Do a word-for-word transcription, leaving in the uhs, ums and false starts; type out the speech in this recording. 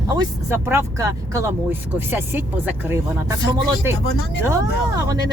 А ось заправка Коломойського, вся сеть позакривана. Так що молоді. Закрита, вона не Да, робила. Вони не.